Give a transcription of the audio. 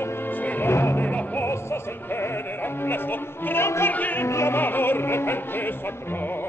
Se rade la fossa, se il tenera presto, troncar di mia mano repente saprà.